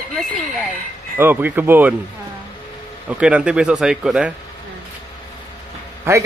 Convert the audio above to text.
Mesing guys. Oh, pergi kebun. Okey, nanti besok saya ikut eh. Hai.